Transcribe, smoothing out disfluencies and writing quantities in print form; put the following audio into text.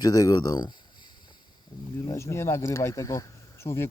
Tego w domu. Weź nie nagrywaj tego człowieku.